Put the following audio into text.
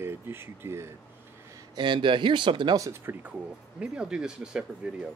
Yes, you did. And here's something else that's pretty cool. Maybe I'll do this in a separate video.